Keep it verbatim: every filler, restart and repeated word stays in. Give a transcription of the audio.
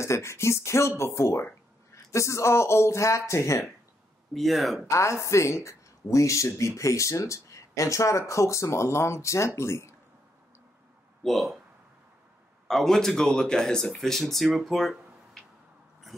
He's killed before. This is all old hat to him. Yeah. I think we should be patient and try to coax him along gently. Well, I went to go look at his efficiency report.